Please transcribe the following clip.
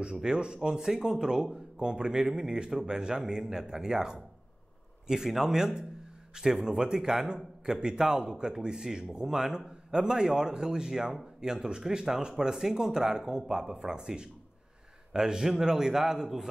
Judeus, onde se encontrou com o primeiro-ministro Benjamin Netanyahu. E, finalmente, esteve no Vaticano, capital do catolicismo romano, a maior religião entre os cristãos, para se encontrar com o Papa Francisco. A generalidade dos